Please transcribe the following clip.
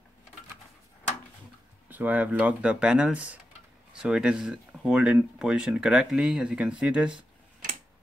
So I have locked the panels, so it is hold in position correctly, as you can see this.